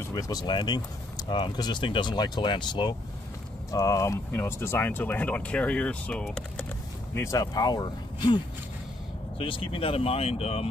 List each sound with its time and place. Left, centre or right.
0.0 s speech: centre
9.4 s speech: left